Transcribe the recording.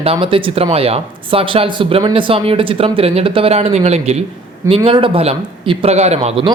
രണ്ടാമത്തെ ചിത്രമായ സാക്ഷാൽ സുബ്രഹ്മണ്യസ്വാമിയുടെ ചിത്രം തിരഞ്ഞെടുത്തവരാണ് നിങ്ങളെങ്കിൽ നിങ്ങളുടെ ഫലം ഇപ്രകാരമാകുന്നു.